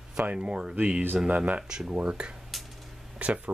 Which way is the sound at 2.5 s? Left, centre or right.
Centre.